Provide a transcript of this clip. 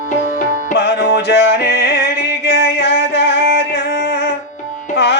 ಮನುಜನೇಳಿಗೆಯದಾರ್ಯ.